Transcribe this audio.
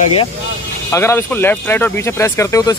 गया। अगर आप इसको लेफ्ट राइट और बीच में प्रेस करते हो तो।